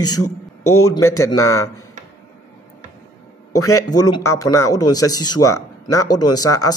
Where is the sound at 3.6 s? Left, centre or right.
Centre.